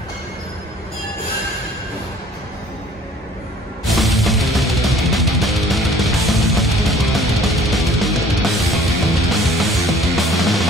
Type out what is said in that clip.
(no speech)